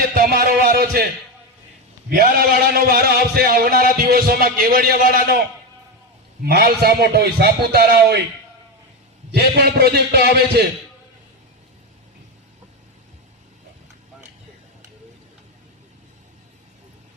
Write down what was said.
તમારો વારો છે, વ્યારાવાળાનો વારો આવશે આવનારા દિવસોમાં, કેવડિયાવાળાનો, માલ સામોટ હોય, સાપુતારા હોય, જે પણ પ્રોજેક્ટો આવે છે.